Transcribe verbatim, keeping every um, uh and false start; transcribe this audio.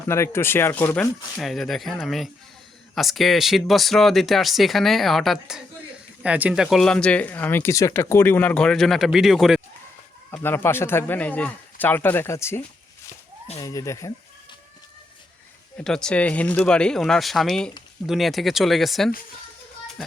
আপনারা একটু শেয়ার করবেন। এই যে দেখেন, আমি আজকে শীতবস্ত্র দিতে আসছি এখানে। হঠাৎ আহ, চিন্তা করলাম যে আমি কিছু একটা করি, ওনার ঘরের জন্য একটা ভিডিও করে। আপনারা পাশে থাকবেন। এই যে চালটা দেখাচ্ছি, এই যে দেখেন, এটা হচ্ছে হিন্দু বাড়ি। ওনার স্বামী দুনিয়া থেকে চলে গেছেন।